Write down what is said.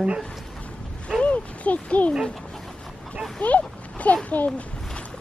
Chicken. Chicken.